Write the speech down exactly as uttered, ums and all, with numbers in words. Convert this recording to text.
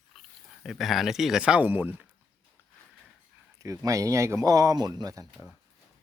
ไปหาในที่ก็เศร้าหมุน ถือไม้ใหญ่ๆก็บ่หมุนว่าซั่น.